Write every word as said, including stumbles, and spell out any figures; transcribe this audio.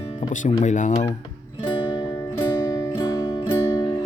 Tapos yung may langaw.